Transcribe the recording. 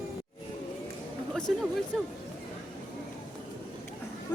Oh, asa na? Where's?